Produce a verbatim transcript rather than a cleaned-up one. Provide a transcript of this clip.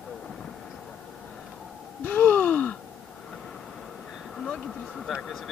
Ноги трясутся. Так, я себе.